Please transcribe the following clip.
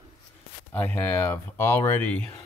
I have already